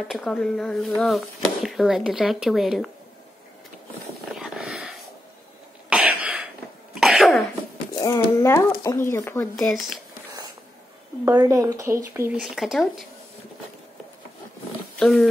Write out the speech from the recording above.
To comment down below if you like this activator. And now I need to put this bird and cage PVC cutout in.